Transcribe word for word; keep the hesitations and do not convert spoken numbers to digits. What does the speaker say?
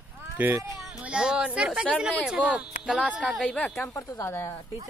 के? वो सर ने वो क्लास का गई बा कैंपर तो ज्यादा है टीचर।